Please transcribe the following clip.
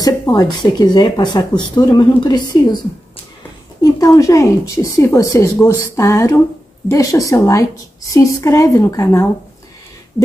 Você pode, se quiser, passar costura, mas não precisa. Então, gente, se vocês gostaram, deixa seu like, se inscreve no canal.